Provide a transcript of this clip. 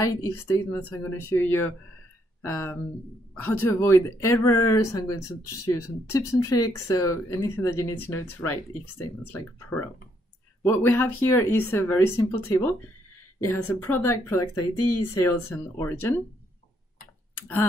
If statements. I'm going to show you how to avoid errors. I'm going to show you some tips and tricks. So anything that you need to know to write if statements like pro. What we have here is a very simple table. It has a product, product ID, sales, and origin.